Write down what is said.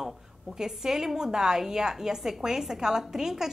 Porque se ele mudar e a sequência, aquela trinca